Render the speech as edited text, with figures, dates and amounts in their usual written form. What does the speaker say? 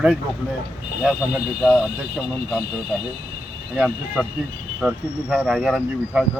गणेश गोखले या संघटनेचा अध्यक्ष म्हणून काम करत आहे आणि आमचे सरचिटणीस आहे राजारामजी विठाळकर.